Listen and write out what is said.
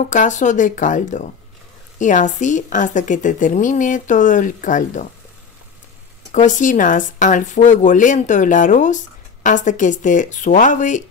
Cazo de caldo. Y así hasta que te termine todo el caldo. Cocinas al fuego lento el arroz hasta que esté suave.